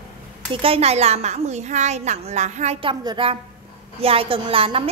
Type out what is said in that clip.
Thì cây này là mã 12, nặng là 200 g, dài cần là 5,8 m.